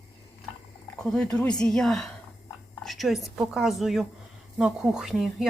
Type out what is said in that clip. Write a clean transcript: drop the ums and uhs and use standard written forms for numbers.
Коли, друзі, я щось показую на кухні, я